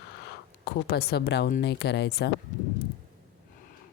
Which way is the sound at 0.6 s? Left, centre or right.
Left.